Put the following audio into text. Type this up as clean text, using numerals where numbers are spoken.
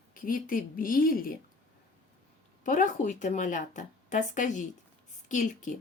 Квіти білі. Порахуйте, малята, та скажіть, скільки